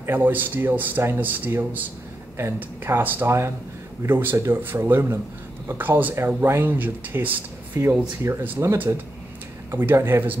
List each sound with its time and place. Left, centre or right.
0.0 s speech: right